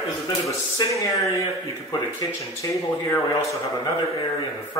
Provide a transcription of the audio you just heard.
There's a bit of a sitting area. You could put a kitchen table here. We also have another area in the front.